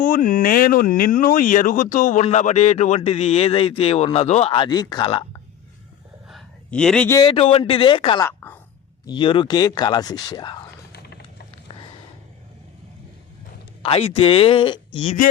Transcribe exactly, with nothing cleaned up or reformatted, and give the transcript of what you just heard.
నేను నిన్ను ఎరుగుతూ ఉండబడేటువంటిది ఏదైతే ఉన్నదో అది కళ. ఎరిగేటువంటిదే కళ, ఎరుకే కళ శిష్య. అయితే ఇదే.